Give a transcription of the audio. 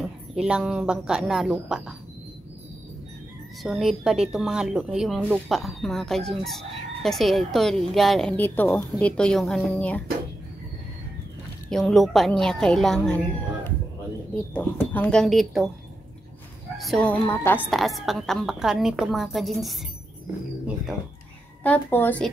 Ilang bangka na lupa. So need pa dito yung lupa, mga ka-jeans. Kasi ito dito, dito yung ano niya. Yung lupa niya kailangan dito hanggang dito. So mataas-taas pang tambakan nito, mga ka-jeans. Dito. Tapos